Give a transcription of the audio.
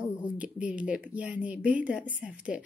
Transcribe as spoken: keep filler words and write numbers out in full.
Uyğun verilib. Yəni B də səhvdir.